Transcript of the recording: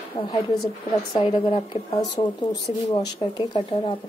Hydrogen peroxide अगर आपके पास हो तो उससे भी वॉश करके कटर आप।